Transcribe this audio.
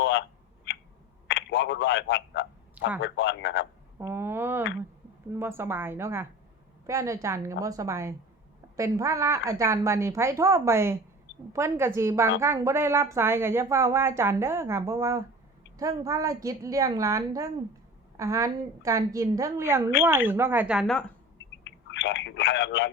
ราะว่าหมอเพิ่นว่าให้พักอะ พักไปก่อนนะครับ อ๋อ บ่สบายเนาะค่ะ แฟนอาจารย์ก็บ่สบาย เป็นภาระอาจารย์ บัดนี้ไผโทรไป เพิ่นก็สิบางครั้งบ่ได้รับสายก็อย่าฟ้าวว่าอาจารย์เด้อค่ะ เพราะว่าเทิงภารกิจเลี้ยงหลาน เทิงอาหารการกิน เทิงเลี้ยงงัวอีกเนาะค่ะอาจารย์เนาะ ครับ หลายอันหลาย